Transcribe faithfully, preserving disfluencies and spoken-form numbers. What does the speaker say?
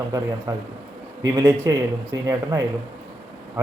നമുക്കറിയാൻ സാധിക്കും. വിമലേച്ചി ആയാലും ശ്രീനേട്ടനായാലും.